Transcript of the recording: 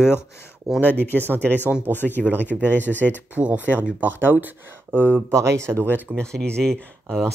On a des pièces intéressantes pour ceux qui veulent récupérer ce set pour en faire du part-out. Pareil, ça devrait être commercialisé.